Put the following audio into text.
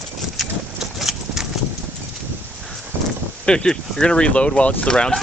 You're going to reload while it's the round.